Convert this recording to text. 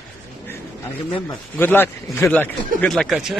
I remember. Good luck, good luck, good luck, coach.